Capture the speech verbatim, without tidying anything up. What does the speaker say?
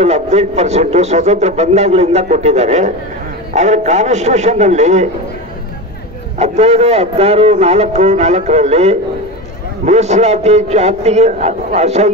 ಹದಿನೆಂಟು ಪರ್ಸೆಂಟ್ ಸ್ವತಂತ್ರ ಬಂದಾಗಲಿಂದ ಕೊಟ್ಟಿದ್ದಾರೆ. ಆದರೆ ಕಾನ್ಸ್ಟಿಟ್ಯೂಷನ್ ಅಲ್ಲಿ ಹದಿನೈದು ಹದಿನಾರು ನಾಲ್ಕು ನಾಲ್ಕರಲ್ಲಿ ಮೀಸಲಾತಿ ಜಾತಿ.